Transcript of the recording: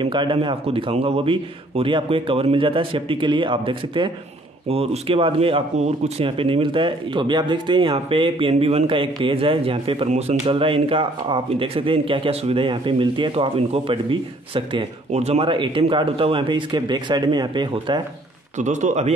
Card है मैं आपको दिखाऊंगा वो भी। और ये आपको एक कवर मिल जाता है सेफ्टी के लिए, आप देख सकते हैं। और उसके बाद में आपको और कुछ यहाँ पे नहीं मिलता है। तो अभी आप देखते हैं यहाँ पे PNB one का एक पेज है जहाँ पे प्रमोशन चल रहा है इनका। आप देख सकते हैं क्या क्या सुविधाएं यहाँ पे मिलती है, तो आप इनको पढ़ भी सकते हैं। और जो हमारा ATM card होता है वो यहाँ पे इसके बैक साइड में यहाँ पे होता है। तो दोस्तों अभी